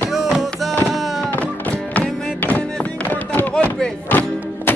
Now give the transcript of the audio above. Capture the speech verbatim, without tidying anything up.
Diosa, que me tienes encantado. Golpes.